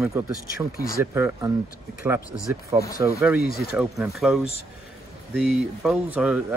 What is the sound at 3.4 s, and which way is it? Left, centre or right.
Speech, left.